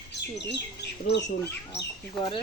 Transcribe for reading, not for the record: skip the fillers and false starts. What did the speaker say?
রসুন। ঘরের।